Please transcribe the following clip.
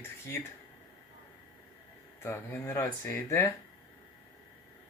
Вхід. Так, генерація йде.